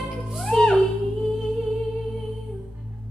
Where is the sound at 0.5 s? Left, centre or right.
Centre.